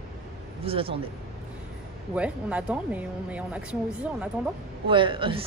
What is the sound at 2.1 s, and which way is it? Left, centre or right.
Speech, centre.